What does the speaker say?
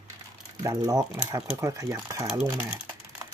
ดันล็อกนะครับ ค่อยๆ ขยับขาลงมา